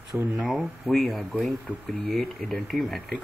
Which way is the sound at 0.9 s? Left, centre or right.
Centre.